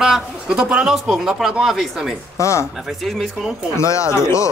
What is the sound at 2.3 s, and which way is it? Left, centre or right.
Speech, left.